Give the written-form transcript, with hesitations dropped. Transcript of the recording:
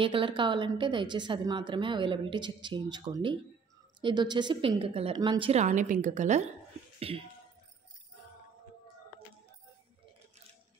ఏ colour కావాలంటే దయచేసి అది మాత్రమే అవైలబిలిటీ చెక్ చేయించుకోండి. ఇది వచ్చేసి పింక్ కలర్, మంచి రాణి పింక్ కలర్.